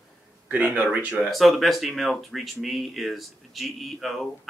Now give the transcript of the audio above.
Good email to reach you at. So the best email to reach me is geoideas.